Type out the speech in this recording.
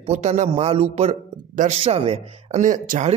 પોતાના માલ ઉપર દર્શાવે અને જાળવી.